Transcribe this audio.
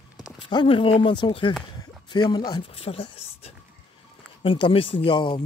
Ich frage mich, warum man solche Firmen einfach verlässt. Und da müssen ja